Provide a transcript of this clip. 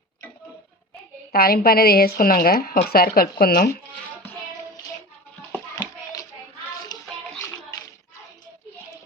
తాలింపు అనేది వేసుకున్నాక ఒకసారి కలుపుకుందాం.